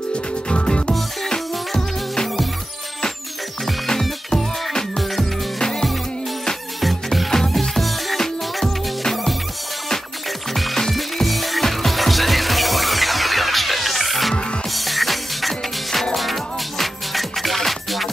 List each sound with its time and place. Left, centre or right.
0.1 s music: left
3.6 s music: centre
6.8 s music: centre
10.5 s music: centre